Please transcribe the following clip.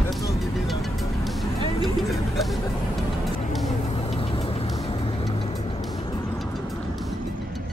That's all you did.